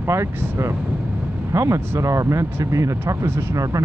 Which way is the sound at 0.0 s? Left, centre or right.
Right.